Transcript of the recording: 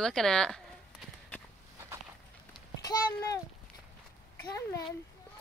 Looking at? Come on. Come on.